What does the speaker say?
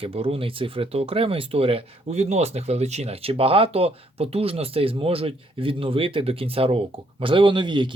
Бо руни і цифри — то окрема історія, у відносних величинах, чи багато потужностей зможуть відновити до кінця року? Можливо, нові якісь.